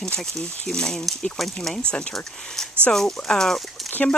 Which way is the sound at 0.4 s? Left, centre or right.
Centre.